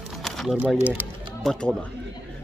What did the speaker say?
Normalnie batona.